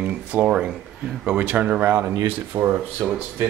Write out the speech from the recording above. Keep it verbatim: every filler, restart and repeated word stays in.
Flooring, Yeah. but we turned it around and used it for, so it's fit.